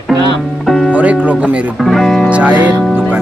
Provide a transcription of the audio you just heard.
হরেক রকমের চায়ের দোকান।